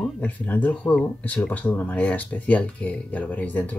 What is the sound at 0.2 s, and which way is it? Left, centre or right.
Speech, left.